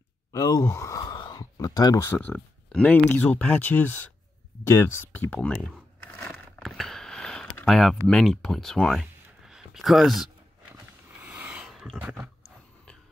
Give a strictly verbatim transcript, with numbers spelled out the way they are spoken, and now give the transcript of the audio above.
Well, the title says it. The name Diesel Patches gives people name. I have many points why. Because okay.